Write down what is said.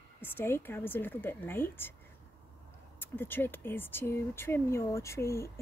Mistake, I was a little bit late. The trick is to trim your tree.